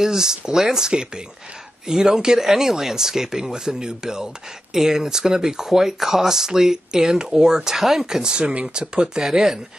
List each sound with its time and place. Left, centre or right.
0.0 s speech: centre
8.3 s speech: right
9.2 s speech: centre